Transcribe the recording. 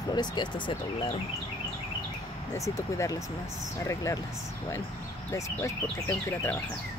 Flores que hasta se doblaron. Necesito cuidarlas más, arreglarlas. Bueno, después porque tengo que ir a trabajar.